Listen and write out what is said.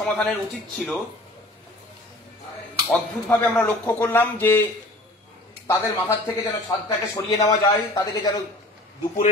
সমাধানের উচিত ছিল। অদ্ভুতভাবে আমরা লক্ষ্য করলাম যে তাদের মাথার থেকে যেন ছাদটাকে সরিয়ে নেওয়া যায়, তাদেরকে যেন দুপুরে।